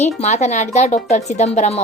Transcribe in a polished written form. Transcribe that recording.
ಮಾತನಾಡಿದ ಡಾಕ್ಟರ್ ಚಿದಂಬರಂ.